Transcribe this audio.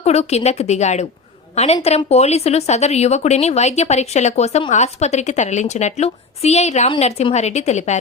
యువకుడు కిందకు దిగాడు. అనంతరం పోలీసులు సదరు యువకుడిని వైద్య పరీక్షల కోసం ఆసుపత్రికి తరలించినట్లు సిఐ రామ్ నరసింహారెడ్డి తెలిపారు.